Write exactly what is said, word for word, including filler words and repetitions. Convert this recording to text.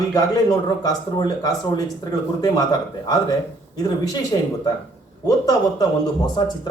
ಈಗಾಗಲೇ ನೋಡಿರೋ ಕಾಸರವಳ್ಳಿ ಕಾಸರವಳ್ಳಿ ಚಿತ್ರಗಳ ಕುರಿತೇ ಮಾತಾಡುತ್ತೆ. ಆದರೆ ಇದರ ವಿಶೇಷ ಏನು ಗೊತ್ತಾ? ಓದ್ತಾ ಓದ್ತಾ ಒಂದು ಹೊಸ ಚಿತ್ರ.